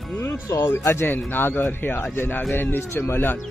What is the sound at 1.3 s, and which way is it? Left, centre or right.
Speech, left.